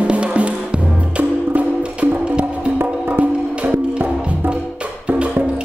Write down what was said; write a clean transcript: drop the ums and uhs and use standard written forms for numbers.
(no speech)